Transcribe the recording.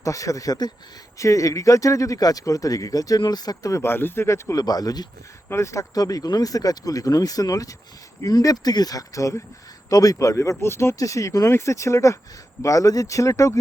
তার সাথে সাথে সে এগ্রিকালচারে যদি কাজ করে তার এগ্রিকালচার নলেজ থাকতে হবে, বায়োলজিতে কাজ করলে বায়োলজির নলেজ থাকতে হবে, ইকোনমিক্সে কাজ করলে ইকোনমিক্সের নলেজ ইনডেপথ থেকে থাকতে হবে, তবেই পারবে। এবার প্রশ্ন হচ্ছে সেই ইকোনমিক্সের ছেলেটা বায়োলজির ছেলেটাও।